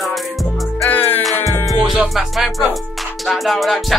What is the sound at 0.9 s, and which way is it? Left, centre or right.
Music, left.